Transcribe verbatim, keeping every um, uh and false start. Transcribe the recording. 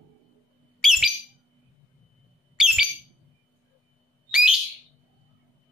(no speech)